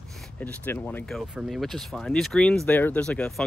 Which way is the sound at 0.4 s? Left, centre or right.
Centre.